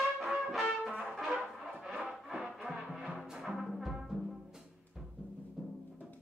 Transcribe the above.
(no speech)